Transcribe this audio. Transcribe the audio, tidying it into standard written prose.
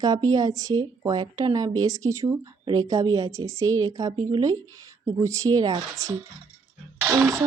রেকাবি আছে, কয়েকটা না বেশ কিছু রেকাবি আছে, সেই রেকাবিগুলোই গুছিয়ে রাখছি। এইসব।